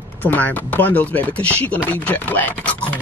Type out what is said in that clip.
For my bundles, baby, because she's gonna be jet black.